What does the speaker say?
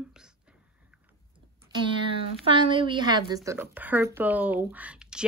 And finally, we have this little purple